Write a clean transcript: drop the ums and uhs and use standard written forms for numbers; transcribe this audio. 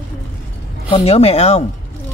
Con nhớ mẹ không?